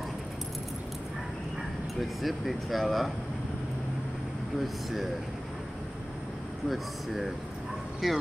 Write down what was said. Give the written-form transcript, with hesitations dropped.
Good sit, big fella. Good sit. Good sit. Here.